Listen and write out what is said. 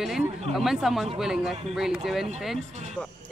Willing, and when someone's willing, they can really do anything.